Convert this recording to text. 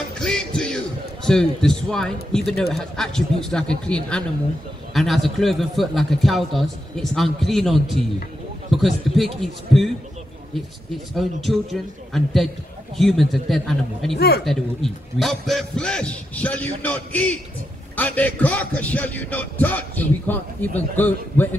Unclean to you. So the swine, even though it has attributes like a clean animal and has a cloven foot like a cow does, it's unclean unto you. Because the pig eats poo, its own children, and dead humans and dead animal. Anything that's dead it will eat. Read. Of their flesh shall you not eat, and their carcass shall you not touch. So we can't even go.